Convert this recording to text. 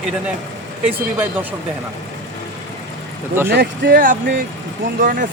এটা নিয়ে এই ছবি ভাই দর্শক দেখে না। তো নেক্সটে আপনি কোন ধরনের?